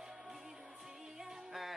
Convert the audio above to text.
Alright.